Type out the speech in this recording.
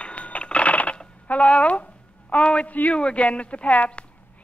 Hello? Oh, it's you again, Mr. Pabst.